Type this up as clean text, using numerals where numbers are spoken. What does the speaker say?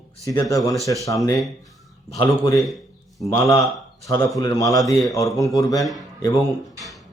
সিদ্ধিদাতা গণেশের সামনে ভালো করে মালা, সাদা ফুলের মালা দিয়ে অর্পণ করবেন এবং।